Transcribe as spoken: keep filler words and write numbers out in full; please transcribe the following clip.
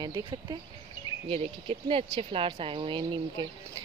हैं, देख सकते हैं। ये देखिए कितने अच्छे फ्लावर्स आए हुए हैं नीम के।